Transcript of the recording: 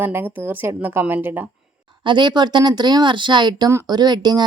ഉണ്ടെങ്കിൽ തീർച്ചയായിട്ടും ഒന്ന് കമൻറ്റ് ഇടാം. അതേപോലെ തന്നെ ഇത്രയും വർഷമായിട്ടും ഒരു വെഡ്ഡിങ്.